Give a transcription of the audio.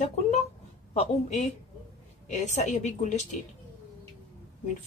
ده كله هقوم إيه ساقيه بيه الجلاش تاني من.